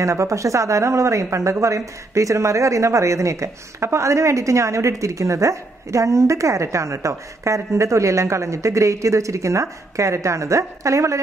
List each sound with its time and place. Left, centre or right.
0.0 s speech: right